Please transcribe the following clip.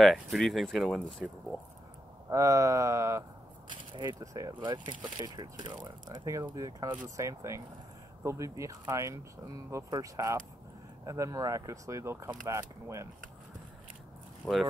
Hey, who do you think's going to win the Super Bowl? I hate to say it, but I think the Patriots are going to win. I think it'll be kind of the same thing. They'll be behind in the first half, and then miraculously they'll come back and win. What if